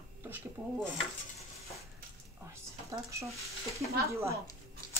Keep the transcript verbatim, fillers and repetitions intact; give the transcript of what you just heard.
Трошки поговоримо. Ось, так що такі то діла.